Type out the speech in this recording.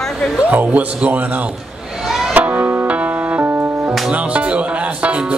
Or what's going on. And I'm still asking the